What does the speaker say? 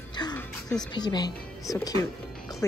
This piggy bank, so cute.